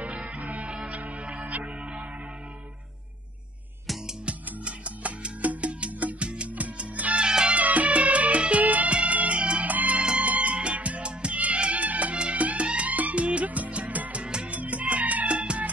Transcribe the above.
இரு.